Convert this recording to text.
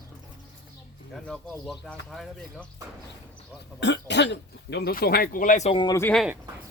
งั้นเราก็หัวกลางท้ายนะพี่เอกเนาะ เพราะสบายคอ โยมส่งให้กูไล่ส่งลูกซี่ให้